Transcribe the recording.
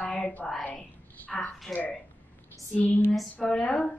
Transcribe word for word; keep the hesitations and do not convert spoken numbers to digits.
Inspired by after seeing this photo.